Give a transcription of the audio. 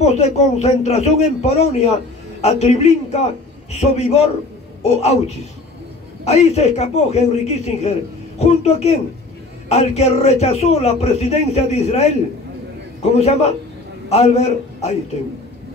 De concentración en Polonia, a Treblinka, Sobibor o Auschwitz. Ahí se escapó Henry Kissinger. ¿Junto a quién? Al que rechazó la presidencia de Israel. ¿Cómo se llama? Albert Einstein.